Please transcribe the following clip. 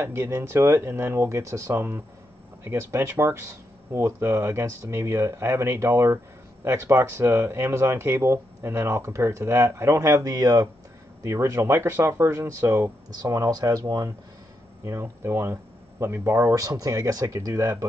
Get into it, and then we'll get to some, I guess, benchmarks with against maybe I have an $8 Xbox Amazon cable, and then I'll compare it to that. I don't have the original Microsoft version, so if someone else has one, you know, they want to let me borrow or something, I guess I could do that.